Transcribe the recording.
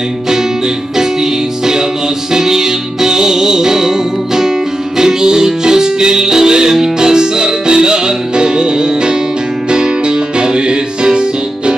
En quien de justicia va sediento, y muchos que la ven pasar de largo, a veces.